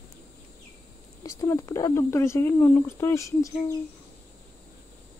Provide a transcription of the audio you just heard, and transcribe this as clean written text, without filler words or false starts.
यस्तोमा त पुरा दुख्दो रहेछ कि नुहाउनु कस्तो रिसिन्छ।